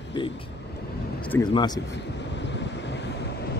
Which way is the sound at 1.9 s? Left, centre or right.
Left.